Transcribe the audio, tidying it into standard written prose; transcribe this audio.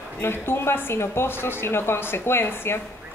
No es tumba sino pozo, sino consecuencia.